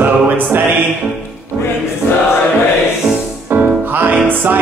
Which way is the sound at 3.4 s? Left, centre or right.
Right.